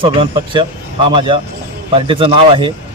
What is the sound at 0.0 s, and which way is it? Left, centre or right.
A man's voice, centre.